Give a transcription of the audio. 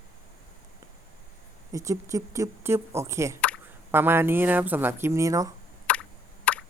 จึ๊บจึ๊บจึ๊บจึ๊บโอเค ประมาณนี้นะครับสำหรับคลิปนี้เนาะ